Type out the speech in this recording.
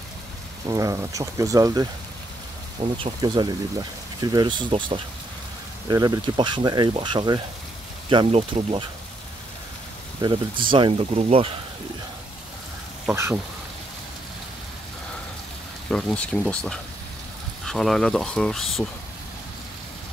Çox gözəldir. Onu çox gözəl eləyiblər. Fikir verirsiniz dostlar. Elə bil ki, başını əyib aşağı qəmli oturublar. Belə bir dizayn da qurublar daşın. Gördüyünüz kimi dostlar. Şəlalə də axır su.